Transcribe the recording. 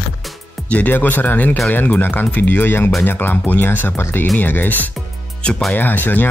Jadi aku saranin kalian gunakan video yang banyak lampunya seperti ini ya guys, supaya hasilnya